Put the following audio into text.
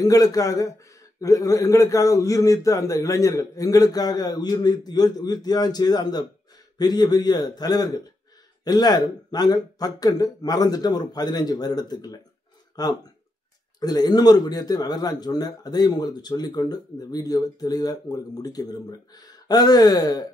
எங்களுக்காக உயிர் நீத்த அந்த இளைஞர்கள், எங்களுக்காக உயிர் தியாகம் செய்த அந்த பெரிய பெரிய தலைவர்கள் எல்லாரும் நாங்கள் பக்கண்டு மறந்துட்டோம் ஒரு 15 வருடத்துக்குள்ள. ஆம், இதில் இன்னும் ஒரு விடயத்தையும் அவர் தான் சொன்னார். அதையும் உங்களுக்கு சொல்லிக்கொண்டு இந்த வீடியோவை தெளிவாக உங்களுக்கு முடிக்க விரும்புகிறேன். அதாவது